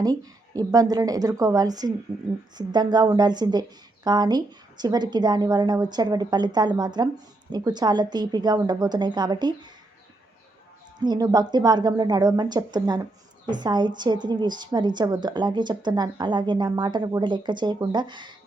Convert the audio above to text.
ఇబ్బందులను ఎదుర్కోవాల్సి సిద్ధంగా ఉండాల్సిందే. కానీ చివరికి దాని వలన వచ్చేటువంటి ఫలితాలు మాత్రం నీకు చాలా తీపిగా ఉండబోతున్నాయి. కాబట్టి నేను భక్తి మార్గంలో నడవమని చెప్తున్నాను. ఈ సాయి చేతిని విస్మరించవద్దు. అలాగే చెప్తున్నాను. అలాగే నా మాటను కూడా లెక్క చేయకుండా.